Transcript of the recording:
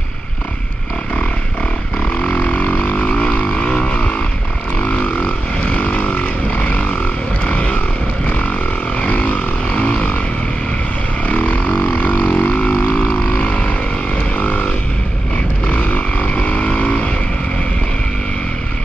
(no speech)